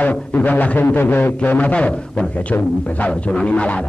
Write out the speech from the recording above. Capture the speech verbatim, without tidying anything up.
Y con la gente que, que he matado. Bueno, que he hecho un pecado, he hecho una animalada.